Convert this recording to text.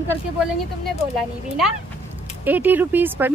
करके बोलेंगे तुमने बोला नहीं भी ना। 80 रुपीज़ पर।